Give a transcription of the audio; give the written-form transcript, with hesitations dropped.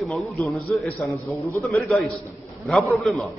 მაქსიმალურ დონეზე ეს ანაზღაურება და მერე გაიხსნა. რა პრობლემაა?